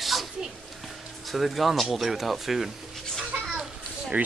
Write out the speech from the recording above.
So they've gone the whole day without food. Are you